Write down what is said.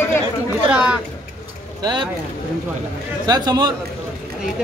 साहेब, साहेब समोर.